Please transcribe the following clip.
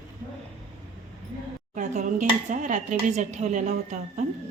मोकळा करून घ्यायचा. रात्री भिजत ठेवलेला होता आपण.